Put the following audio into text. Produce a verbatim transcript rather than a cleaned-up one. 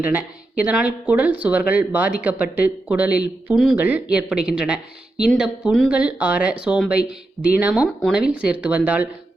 இதனால் குடல் சுவர்கள் பாதிக்கப்பட்டு குடலில் புண்கள் ஏற்படுகின்றன. இந்த புண்கள் ஆற சோம்பை தினமும் உணவில் சேர்த்து வந்தால்.